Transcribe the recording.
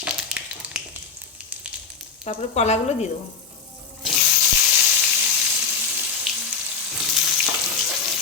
তারপরে কলাগুলো দিয়ে দেবো।